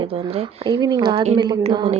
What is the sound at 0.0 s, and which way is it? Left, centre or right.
A woman's voice, centre.